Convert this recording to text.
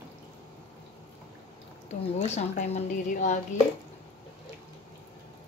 Tunggu sampai mendidih lagi.